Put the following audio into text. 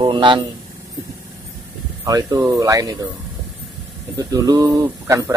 Turunan kalau itu lain itu. Itu dulu bukan.